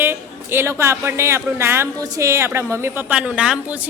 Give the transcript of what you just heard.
એ લોકો આપણને આપણું નામ પૂછે, આપણા મમ્મી પપ્પાનું નામ પૂછે.